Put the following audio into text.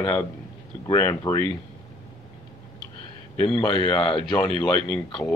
Have the Grand Prix in my Johnny Lightning.